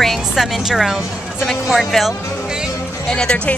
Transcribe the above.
Springs, some in Jerome, some in Cornville, and they're